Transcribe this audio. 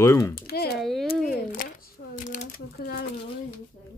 Balloon. Balloon. That's because I really.